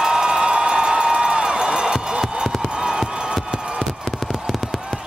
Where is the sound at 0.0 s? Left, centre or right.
Centre.